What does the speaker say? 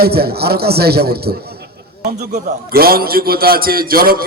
আরো কাছে এসে পড়তো। গ্রহণযোগ্যতা আছে, জনপ্রিয়।